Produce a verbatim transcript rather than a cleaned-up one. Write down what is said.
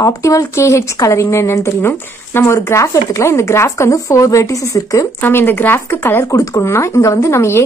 Optimal KH கலரிங்னா என்னன்னு தெரியணும். நம்ம ஒரு கிராஃப் எடுத்துக்கலாம். இந்த கிராஃப்க்கு வந்து ஃபோர் வெர்டிசஸ் இருக்கு. நம்ம இந்த கிராஃப்க்கு கலர் கொடுத்துக்கணும்னா இங்க வந்து நம்ம ஏ.